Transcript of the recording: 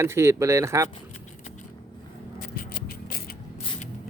ฉีดไปเลยนะครับ